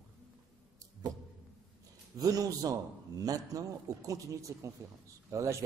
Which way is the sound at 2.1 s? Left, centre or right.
Right.